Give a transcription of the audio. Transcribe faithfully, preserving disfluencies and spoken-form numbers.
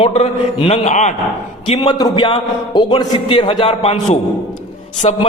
Motor નંગ આઠ, કિંમત રૂપિયા ઓગણસિત્તેર હજાર પાંચસો. સબમર.